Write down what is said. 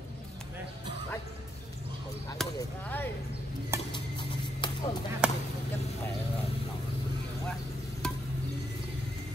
Đấy. 18 cái gì? 18 chết mẹ rồi, nhiều quá.